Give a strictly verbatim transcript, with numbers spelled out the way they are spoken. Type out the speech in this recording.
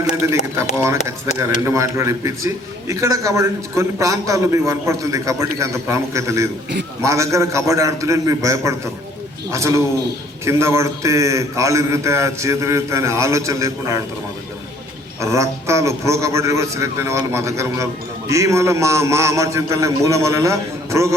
అయితే నీకు తప్పవన ఖచ్చితంగా రెండు మాటలు ఇప్పించి ఇక్కడ కబడ్డీ కొన్ని ప్రాంతాల్లో మీకు వనపడుతుంది, కబడ్డీకి అంత ప్రాముఖ్యత లేదు. మా దగ్గర కబడ్డీ ఆడుతుంటే మీరు భయపడతారు, అసలు కింద పడితే కాళ్ళు ఇరుగుతాయా చేతులు ఇరుగుతాయా అనే ఆలోచన లేకుండా ఆడతారు. మా దగ్గర రక్తాలు ప్రో కబడ్డీ కూడా సెలెక్ట్ అయిన వాళ్ళు మా దగ్గర ఉన్నారు. ఈ మళ్ళీ మా మా అమరచింతలనే మూలమల ప్రో.